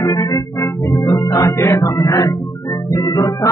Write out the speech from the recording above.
हिंदुस्तान के हम हैं, हिंदुस्तान।